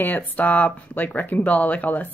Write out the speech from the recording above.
Can't Stop, like Wrecking Ball, like all that.